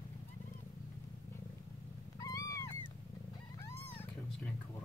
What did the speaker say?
Okay, I was getting caught.